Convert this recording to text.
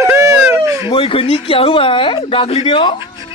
मैखौ निकिया होबाय गाग्लिनायाव।